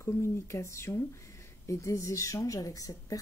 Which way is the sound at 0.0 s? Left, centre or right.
Left.